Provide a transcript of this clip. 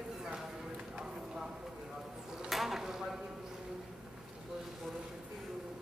Որոշեցի։